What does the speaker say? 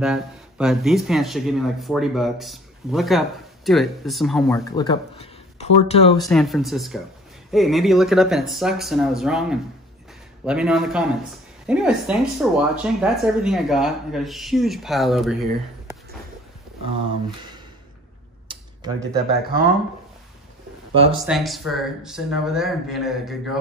That, but these pants should give me like 40 bucks. Look up, do it. This is some homework. Look up Porto, San Francisco. Hey, maybe you look it up and it sucks and I was wrong, and let me know in the comments. Anyways, thanks for watching. That's everything I got. I got a huge pile over here. Gotta get that back home. Bubs, thanks for sitting over there and being a good girl.